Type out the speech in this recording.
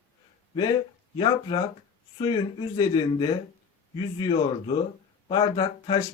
Ve yaprak suyun üzerinde yüzüyordu. Bardak taş.